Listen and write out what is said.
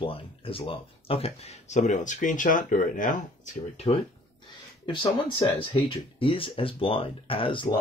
Blind as love. Okay, somebody wants a screenshot, do it right now. Let's get right to it. If someone says hatred is as blind as love,